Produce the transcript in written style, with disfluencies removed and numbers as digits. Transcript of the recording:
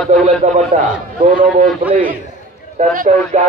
चौल्याचा पट्टा सोनू भोसले, संतोष.